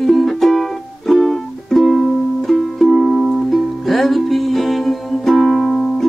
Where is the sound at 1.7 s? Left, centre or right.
Centre.